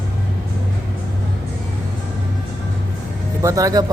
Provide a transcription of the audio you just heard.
Iba talaga.